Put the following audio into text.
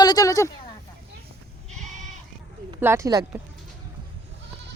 চলো চলো চলো, লাঠি লাগবে।